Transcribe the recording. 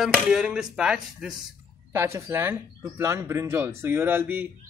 I'm clearing this patch of land to plant brinjal. So here I'll be